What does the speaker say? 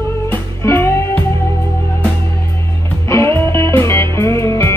(no speech)